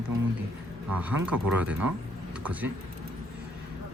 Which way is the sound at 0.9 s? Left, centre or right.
Centre.